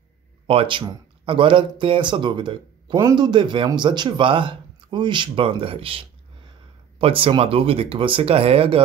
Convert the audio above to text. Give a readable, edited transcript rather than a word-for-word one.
Ótimo! Agora tem essa dúvida. Quando devemos ativar os bandhas? Pode ser uma dúvida que você carrega.